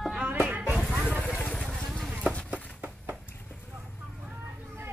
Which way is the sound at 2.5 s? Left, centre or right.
Right.